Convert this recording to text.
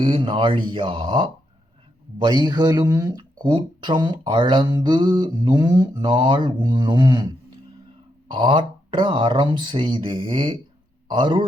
நாழியா வைகலும் கூற்றம் அளந்து நும் நாள் உண்ணும். ஆற்ற அறம் செய்து அருள்.